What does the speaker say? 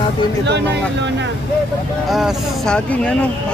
Natin itong mga saging ano.